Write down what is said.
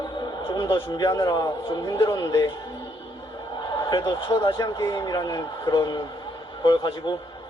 조금 더 준비하느라 좀 힘들었는데 그래도 첫 아시안 게임이라는 그런 걸 가지고.